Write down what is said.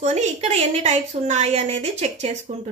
ఇక్కడ ఎన్ని టైప్స్ ఉన్నాయి అనేది చెక్ చేసుకుంటున్నాను.